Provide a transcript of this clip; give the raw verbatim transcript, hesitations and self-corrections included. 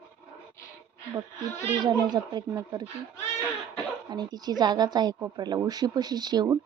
बघती, पुढे जाण्याचा प्रयत्न करते आणि तिची जागाच आहे कोपऱ्याला. उशीपशीच येऊन.